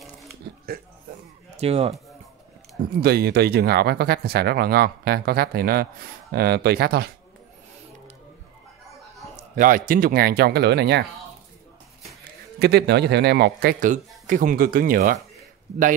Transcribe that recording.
Chứ tùy trường hợp á, có khách xài rất là ngon ha, có khách thì nó tùy khách thôi. Rồi 90.000 cho cái lưỡi này nha. Cái tiếp nữa giới thiệu anh em một cái khung cưa cử nhựa. Đây.